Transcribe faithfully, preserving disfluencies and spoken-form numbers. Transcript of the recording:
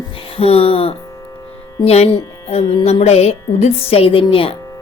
ഞാൻ നമ്മുടെ ഉദിത് ചൈതന്യ.